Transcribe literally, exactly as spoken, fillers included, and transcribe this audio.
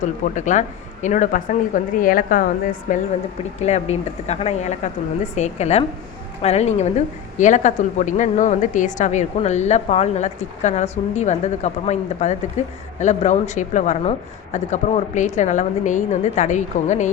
தூள் போட்டுக்கலாம். என்னோடய பசங்களுக்கு வந்துட்டு ஏலக்காய் வந்து ஸ்மெல் வந்து பிடிக்கல அப்படின்றதுக்காக நான் ஏலக்காய் தூள் வந்து சேர்க்கலை. அதனால் நீங்கள் வந்து ஏலக்காய் தூள் போட்டிங்கன்னா இன்னும் வந்து டேஸ்ட்டாகவே இருக்கும். நல்லா பால் நல்லா திக்காக நல்லா சுண்டி வந்ததுக்கப்புறமா இந்த பதத்துக்கு நல்லா ப்ரௌன் ஷேப்பில் வரணும். அதுக்கப்புறம் ஒரு பிளேட்டில் நல்லா வந்து நெய் வந்து தடவிக்கோங்க. நெய்.